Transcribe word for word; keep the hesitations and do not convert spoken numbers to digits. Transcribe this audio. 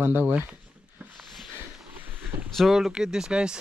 बांधा हुआ है। So look at this guys.